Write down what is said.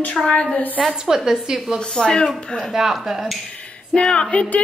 Try this. That's what the soup looks like without the Now, it did.